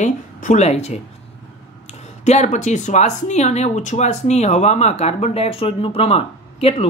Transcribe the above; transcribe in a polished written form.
ફૂલાય છે. ત્યાર પછી શ્વાસની અને ઉચ્છ્વાસની હવામાં કાર્બન ડાયોક્સાઇડનું પ્રમાણ કેટલું?